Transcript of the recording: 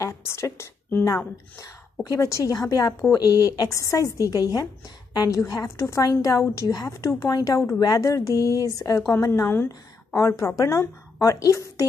Abstract noun. Okay बच्चे, यहाँ पे आपको एक एक्सरसाइज दी गई है and you have to find out, you have to point out whether these common noun or proper noun, or if they